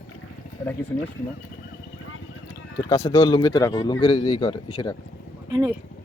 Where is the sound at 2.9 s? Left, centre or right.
Centre.